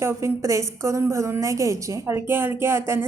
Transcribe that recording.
Stuffing press करून भरून नाही घ्यायचे, हलक्या हलक्या हाताने.